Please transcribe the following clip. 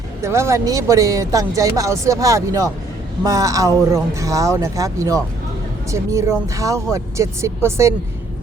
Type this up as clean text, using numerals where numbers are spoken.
แต่ว่าวันนี้บ่ได้ตั้งใจมาเอาเสื้อผ้าพี่น้อง มาเอารองเท้านะคะพี่น้อง จะมีรองเท้าหด 70%